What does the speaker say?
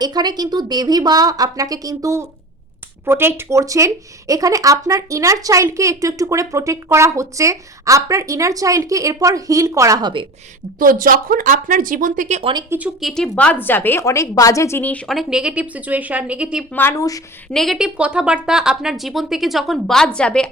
এখানে কিন্তু দেবী মা আপনাকে কিন্তু প্রোটেক্ট করছেন। এখানে আপনার ইনার চাইল্ডকে একটু একটু করে প্রোটেক্ট করা হচ্ছে। আপনার ইনার চাইল্ডকে এরপর হিল করা হবে। তো যখন আপনার জীবন থেকে অনেক কিছু কেটে বাদ যাবে, অনেক বাজে জিনিস, অনেক negative situation, negative মানুষ, নেগেটিভ কথাবার্তা আপনার জীবন থেকে যখন বাদ যাবে।